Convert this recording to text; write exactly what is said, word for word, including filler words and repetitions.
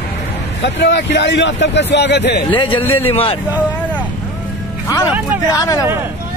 खतरों का खिलाड़ी में आप सबका स्वागत है। ले जल्दी जल्दी मार। आना आना।